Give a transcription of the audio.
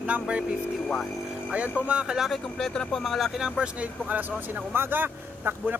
Number 51. Ayan po mga kalaki, kumpleto na po ang mga lucky numbers ngayon pong alas 11 ng umaga. Takbo na.